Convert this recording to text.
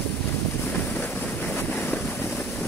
(no speech)